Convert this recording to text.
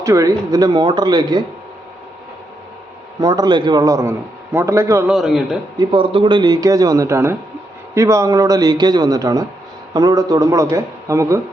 വഴി ഇതിന്റെ മോട്ടറിലേക്ക് വെള്ളം ഇറങ്ങുന്നു. മോട്ടറിലേക്ക് വെള്ളം ഇറങ്ങിയിട്ട് ഈ പുറത്തുകൂടി ലീക്കേജ് വന്നിട്ടാണ്, ഈ ഭാഗങ്ങളിലൂടെ ലീക്കേജ് വന്നിട്ടാണ് നമ്മളിവിടെ തൊടുമ്പോഴൊക്കെ നമുക്ക്.